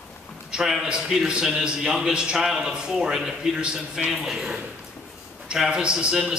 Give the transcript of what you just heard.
Travis Peterson is the youngest child of four in the Peterson family. Travis is in the